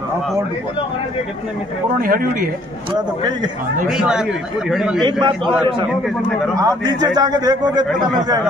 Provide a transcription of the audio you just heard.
हाँ, pole to पोल। कितने metre? पुरानी हड़ी उड़ी है। तो कई एक बात और है सर, आप नीचे जाके देखोगे तो पता लग जाएगा।